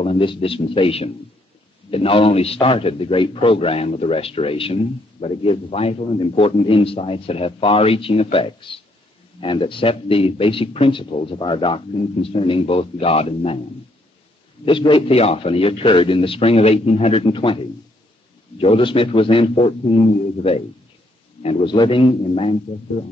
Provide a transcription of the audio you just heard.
In this dispensation. It not only started the great program of the Restoration, but it gives vital and important insights that have far-reaching effects and that set the basic principles of our doctrine concerning both God and man. This great theophany occurred in the spring of 1820. Joseph Smith was then 14 years of age and was living in Manchester.